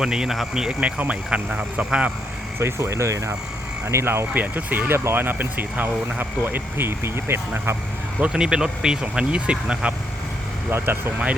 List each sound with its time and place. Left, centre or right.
0.0 s speech: centre
2.6 s speech: right
8.2 s speech: centre
10.7 s speech: right